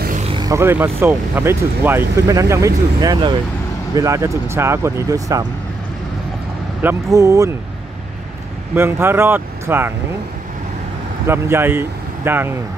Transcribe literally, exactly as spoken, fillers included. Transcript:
เขาก็เลยมาส่งทำให้ถึงไวขึ้นไม่นั้นยังไม่ถึงแน่เลย เวลาจะถึงช้ากว่านี้ด้วยซ้ำลำพูน เมืองพระรอดขลัง ลำไยดัง